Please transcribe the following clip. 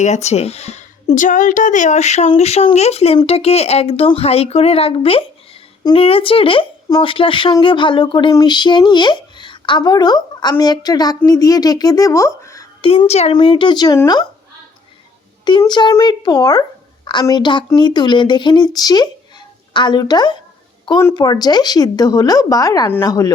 গেছে। জলটা দেওয়ার সঙ্গে সঙ্গে ফ্লেমটাকে একদম হাই করে রাখবে। নেড়ে চেড়ে মশলার সঙ্গে ভালো করে মিশিয়ে নিয়ে আবারও আমি একটা ঢাকনি দিয়ে ঢেকে দেব 3-4 মিনিটের জন্য। 3-4 মিনিট পর আমি ঢাকনি তুলে দেখে নিচ্ছি আলুটা কোন পর্যায়ে সিদ্ধ হলো বা রান্না হলো।